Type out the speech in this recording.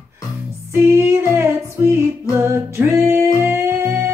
See that sweet blood drip.